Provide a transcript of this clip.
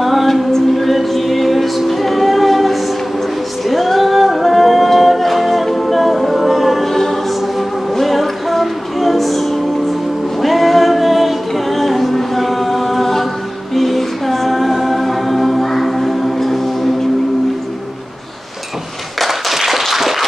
100 years pass, still the lad and the lass will come kiss where they cannot be found.